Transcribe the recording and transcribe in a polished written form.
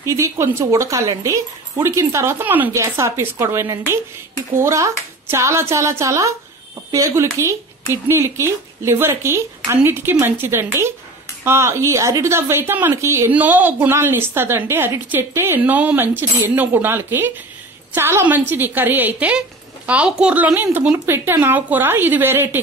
ఇది కొంచెం ఉడకాలండి. ఉడికిన తర్వాత మనం గ్యాస్ ఆపేసుకోవడమేనండి. ఈ కూర చాలా చాలా చాలా పేగులకి, కిడ్నీలకి, లివర్కి అన్నిటికీ మంచిదండి. ఈ అరటి దవ్వ అయితే మనకి ఎన్నో గుణాలను ఇస్తుందండి. అరటి చెట్టే ఎన్నో మంచిది, ఎన్నో గుణాలకి చాలా మంచిది కర్రీ అయితే. ఆవకూరలోనే ఇంత మునుపు పెట్టాను ఆవకూర, ఇది వెరైటీ.